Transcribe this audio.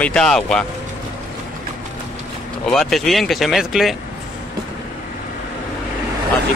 Mitá agua. Lo bates bien, que se mezcle. Así.